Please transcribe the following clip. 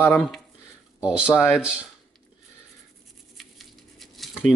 Bottom, all sides. Clean.